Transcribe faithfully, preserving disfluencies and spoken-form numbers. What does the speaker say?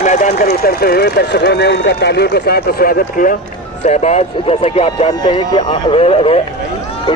मैदान पर उतरते हुए दर्शकों ने उनका तालियों के साथ स्वागत किया। शहबाज, जैसा कि आप जानते हैं कि।